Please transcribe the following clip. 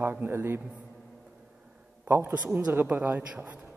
Tagen erleben, braucht es unsere Bereitschaft.